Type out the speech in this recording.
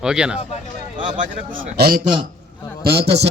ఓకేనా? ఆ యొక్క పాత.